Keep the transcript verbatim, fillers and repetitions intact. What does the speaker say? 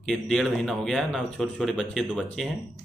कि डेढ़ महीना हो गया है ना, छोटे छोटे बच्चे, दो बच्चे हैं।